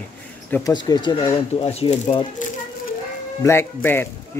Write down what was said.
The first question I want to ask you about black bat.